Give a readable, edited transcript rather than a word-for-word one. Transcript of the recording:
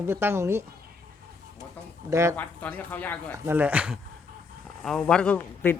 ผมจะตั้งตรงนี้ ต้อง แดด วัดตอนนี้ก็เข้ายากด้วย นั่นแหละ เอาวัดก็ติด